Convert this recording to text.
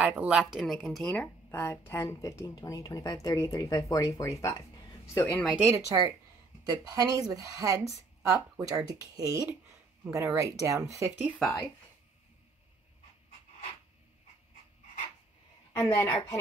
Left in the container, 5, 10, 15, 20, 25, 30, 35, 40, 45. So in my data chart, the pennies with heads up, which are decayed, I'm going to write down 55. And then our penny